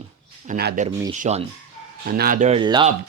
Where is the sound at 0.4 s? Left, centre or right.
Right.